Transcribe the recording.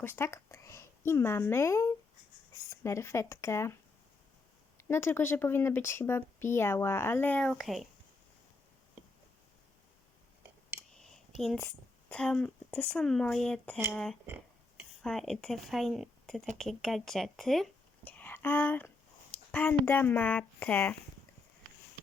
Jakoś tak. I mamy smerfetkę. No tylko, że powinna być chyba biała, ale okej. Więc tam to są moje te fajne, te takie gadżety. A panda ma te.